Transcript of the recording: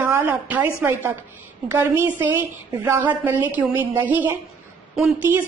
28 मई तक गर्मी से राहत मिलने की उम्मीद नहीं है। 29